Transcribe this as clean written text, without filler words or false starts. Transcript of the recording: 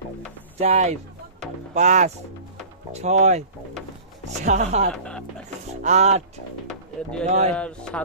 4, 5, 6, 7, 8, 9।